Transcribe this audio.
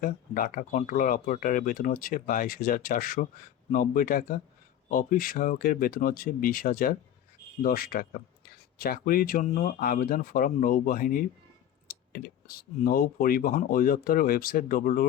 Data controller অপারেটরের বেতন হচ্ছে 22,490 টাকা। অফিস সহায়কের বেতন হচ্ছে 20,010 টাকা। চাকরির জন্য আবেদন ফরম নৌবাহিনীর নৌ পরিবহন অধিদপ্তরের ওয়েবসাইট।